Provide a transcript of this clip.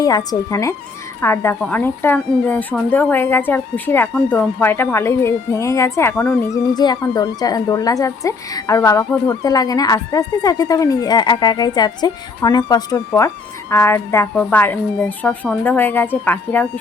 আছে এখানে। আর দেখো অনেকটা সন্ধেও হয়ে গেছে, আর খুশির এখন ভয়টা ভালোই ভেঙে গেছে। এখনও নিজে নিজে এখন দোলনা চাপছে, আর বাবাকেও ধরতে লাগে না, আস্তে আস্তে চাপছে, তবে নিজে একা একাই চাপছে অনেক কষ্টের পর। আর দেখো সব সন্ধে হয়ে গেছে, পাখিরাও কি।